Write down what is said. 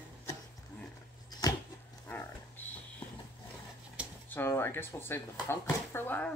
Yeah. Alright. So I guess we'll save the Funko for last.